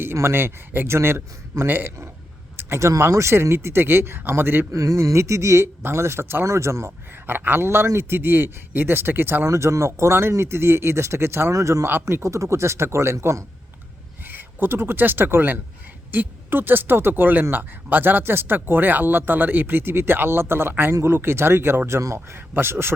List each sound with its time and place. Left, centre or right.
0.0 s speech: right
2.6 s a sound: right
3.1 s speech: right
4.7 s speech: right
6.4 s speech: right
9.5 s speech: right
11.9 s speech: right
14.3 s speech: right